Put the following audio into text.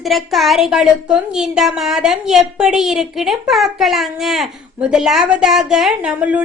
நட்சத்திரக்காரர்களுக்கும் இந்த மாதம் எப்படி இருக்குன்னு பார்க்கலாங்க. முதலாவதாக நம்மளுடைய